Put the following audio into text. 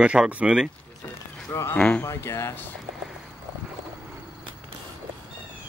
Want a tropical smoothie? Bro, I don't buy gas.